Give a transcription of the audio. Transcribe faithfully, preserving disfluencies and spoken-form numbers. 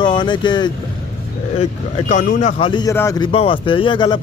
आने के एक कानून है खाली जरा गरीबां वास्ते, ये गल।